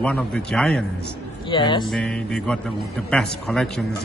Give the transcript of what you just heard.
One of the giants. Yes. And they got the best collections.